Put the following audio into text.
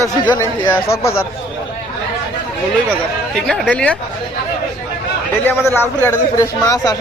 সিজনে চক বাজার, মৌলভী বাজার, ঠিক না? ডেলি না? ডেলি আমাদের লালপুর ঘাটে যে ফ্রেশ মাছ আসে।